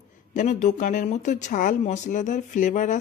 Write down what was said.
যেন দোকানের মতো ঝাল মশলাদার ফ্লেভার।